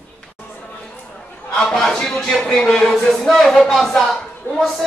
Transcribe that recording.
A partir do dia primeiro eu disse assim, não, eu vou passar uma semana.